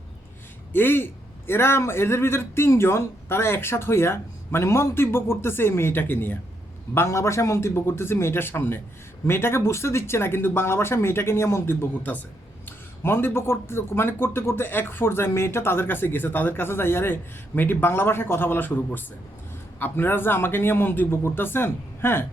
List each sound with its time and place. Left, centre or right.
0.7 s speech: left
6.9 s speech: left